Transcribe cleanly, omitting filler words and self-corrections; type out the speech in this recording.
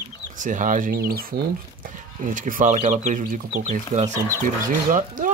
Serragem no fundo. Tem gente que fala que ela prejudica um pouco a respiração dos peruzinhos. Eu